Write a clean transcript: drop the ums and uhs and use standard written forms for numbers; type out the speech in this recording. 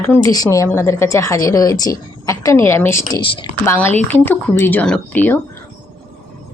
দারুণ ডিশ নিয়ে আপনাদের কাছে হাজির হয়েছি, একটা নিরামিষ ডিশ, বাঙালির কিন্তু খুবই জনপ্রিয়।